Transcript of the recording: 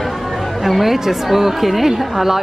And we're just walking in. I like